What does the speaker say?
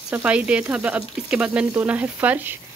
सफाई डे था। अब इसके बाद मैंने धोना है फ़र्श।